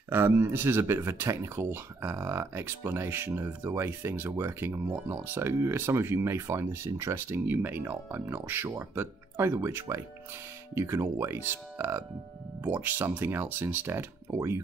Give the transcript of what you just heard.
This is a bit of a technical explanation of the way things are working and whatnot, so some of you may find this interesting, you may not, I'm not sure, but either which way, you can always watch something else instead, or you